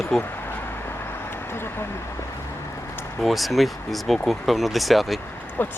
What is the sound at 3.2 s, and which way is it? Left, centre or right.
Speech, centre.